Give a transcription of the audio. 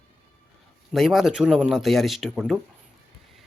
ನಯವಾದ ಚೂರ್ಣವನ್ನು ತಯಾರಿಸಿಟ್ಟುಕೊಂಡು.